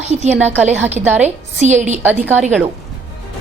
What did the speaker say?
ಮಾಹಿತಿಯನ್ನ ಕಲೆ ಹಾಕಿದ್ದಾರೆ ಸಿಐಡಿ ಅಧಿಕಾರಿಗಳು.